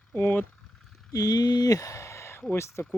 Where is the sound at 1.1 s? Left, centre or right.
Left.